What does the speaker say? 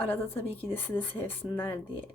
Arada tabii ki de sizi sevsinler diye.